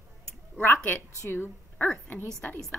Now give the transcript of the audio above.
rocket to Earth, and he studies them.